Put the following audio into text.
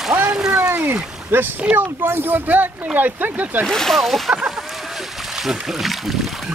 Andre, the seal's going to attack me. I think it's a hippo.